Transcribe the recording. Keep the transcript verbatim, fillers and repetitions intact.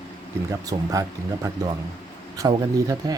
กินกับส้มผักกินกับผักดอง เข้ากันดีแท้ๆ